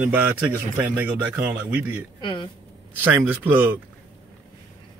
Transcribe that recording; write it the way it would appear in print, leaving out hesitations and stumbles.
And buy tickets from Fandango.com like we did. Shameless plug.